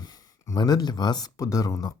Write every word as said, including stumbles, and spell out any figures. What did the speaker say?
У мене для вас подарунок.